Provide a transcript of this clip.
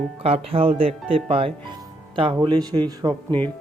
কাঁঠাল দেখতে পায়, তাহলে সেই স্বপ্নের।